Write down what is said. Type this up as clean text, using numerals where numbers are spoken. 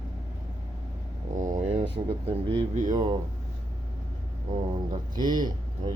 Oh, yan ang sugat ng baby, oh. Oh, ang laki.